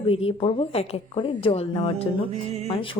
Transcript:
বেরিয়ে পড়বো এক এক করে জল নেওয়ার জন্য, মানে।